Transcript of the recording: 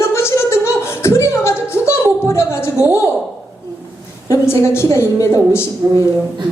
거 싫었던 거 그리워가지고 그거 못 버려가지고. 여러분 제가 키가 1m 55예요.